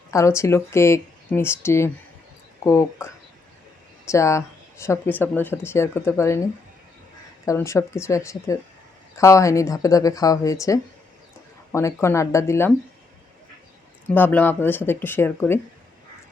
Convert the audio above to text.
আরও ছিল কেক, মিষ্টি, কোক, চা, সব কিছু আপনাদের সাথে শেয়ার করতে পারিনি, কারণ সব কিছু একসাথে খাওয়া হয়নি, ধাপে ধাপে খাওয়া হয়েছে। অনেকক্ষণ আড্ডা দিলাম, ভাবলাম আপনাদের সাথে একটু শেয়ার করি।